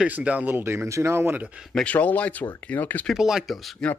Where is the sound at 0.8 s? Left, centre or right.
Right.